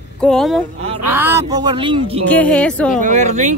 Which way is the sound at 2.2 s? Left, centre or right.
Centre.